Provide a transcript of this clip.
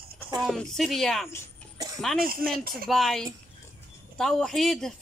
From Syria, management by Tawheed.